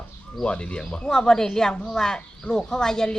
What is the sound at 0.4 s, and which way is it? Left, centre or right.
Speech, left.